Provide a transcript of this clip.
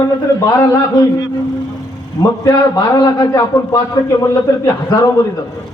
म्हणलं तरी 12 लाख होईल. मग त्या 12 लाखाचे आपण 5% म्हणलं तर ते हजारोमध्ये जातं.